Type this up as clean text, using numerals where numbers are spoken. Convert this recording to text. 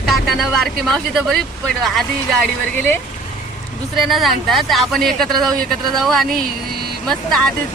काकांना बारकी मावशी तर बरी पण आधी गाडीवर गेले, दुसऱ्यांना सांगतात आपण एकत्र जाऊ, एकत्र जाऊ आणि मस्त आधीच.